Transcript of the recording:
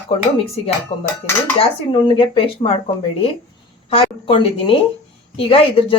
ಹಾಕೊಂಡು ಮಿಕ್ಸಿಗೆ ಹಾಕೊಂಡ್ಬರ್ತೀನಿ. ಜಾಸ್ತಿ ನುಣ್ಣಗೆ ಪೇಸ್ಟ್ ಮಾಡ್ಕೊಬೇಡಿ. ಹಾಕೊಂಡಿದ್ದೀನಿ. ಈಗ ಇದ್ರ ಜೊತೆ.